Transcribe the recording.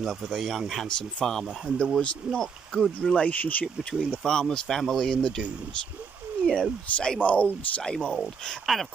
Love with a young handsome farmer, and there was not good relationship between the farmer's family and the Doones. You know, same old, same old. And of